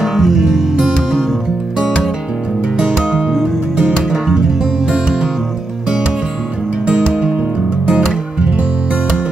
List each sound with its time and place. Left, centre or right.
0.2 s music: centre
4.9 s music: centre